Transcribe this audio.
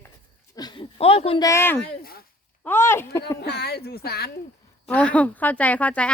โอ้ยคุณแดง โอ้ย ไม่ต้องทายสุสาน โอ้เข้าใจเข้าใจ